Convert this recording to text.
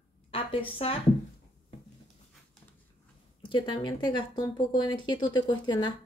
A pesar que también te gastó un poco de energía y tú te cuestionaste.